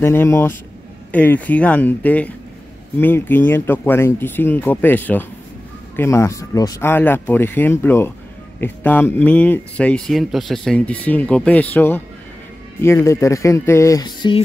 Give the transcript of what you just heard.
Tenemos el gigante, 1545 pesos. ¿Qué más? Los alas, por ejemplo, están 1665 pesos. Y el detergente Cif.